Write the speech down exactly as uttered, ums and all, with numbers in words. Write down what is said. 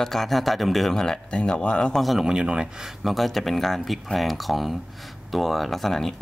การ์ดหน้าตาเดิมๆนั่นแหละแต่ว่าความสนุกมันอยู่ตรงไหนมันก็จะเป็นการพลิกแพลงของตัวลักษณะนี้